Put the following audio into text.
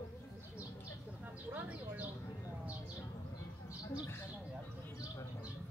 나 보라색이 원래.